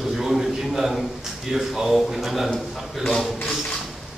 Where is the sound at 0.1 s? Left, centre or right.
Centre.